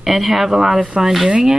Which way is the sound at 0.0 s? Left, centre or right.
Centre.